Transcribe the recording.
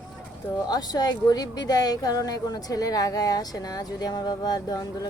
তো অসহায় গরিব বিদায় এই কারণে কোনো ছেলের আগায় আসে না। যদি আমার বাবার ধন দৌলত।